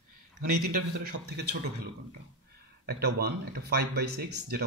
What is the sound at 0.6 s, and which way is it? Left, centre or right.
Speech, right.